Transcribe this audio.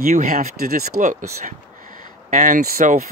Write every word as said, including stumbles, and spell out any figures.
You have to disclose. And so